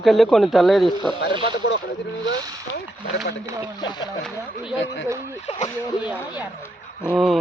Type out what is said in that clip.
వెళ్ళి కొన్ని తెల్లవి తీస్తారు.